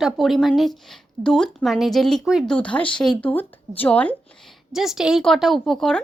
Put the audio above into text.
পরিমাণে দুধ, মানে যে লিকুইড দুধ হয় সেই দুধ, জল, জাস্ট এই কটা উপকরণ।